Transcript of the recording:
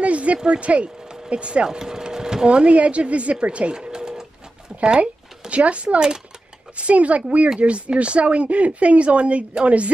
The zipper tape itself, on the edge of the zipper tape. Okay? Just like, seems like weird, you're sewing things on a